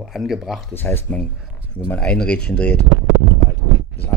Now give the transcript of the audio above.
angebracht. Das heißt, wenn man ein Rädchen dreht, halt das